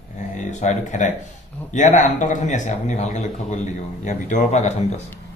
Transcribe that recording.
এই চৰাইটো খেদায়। ইয়াৰ এটা আন্তঃগাঁথনি আছে, আপুনি ভালকৈ লক্ষ্য কৰিলে দেখিব, ইয়াৰ ভিতৰৰ পৰা গাঁথনিটো আছে।